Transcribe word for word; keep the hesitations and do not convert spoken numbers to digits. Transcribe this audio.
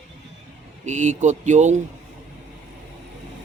Iikot yung.